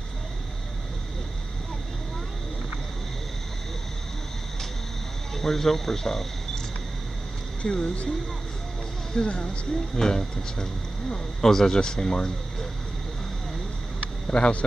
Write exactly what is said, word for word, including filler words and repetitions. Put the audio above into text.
Where's Oprah's house? She lives here? There's a house here? Yeah, I think so. Oh. Oh, is that just Saint Martin? Got a house.